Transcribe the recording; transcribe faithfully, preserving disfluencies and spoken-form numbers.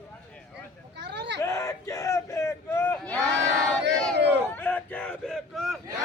ಬೇಕೇ ಬೇಕು, ಬೇಕೇ ಬೇಕು.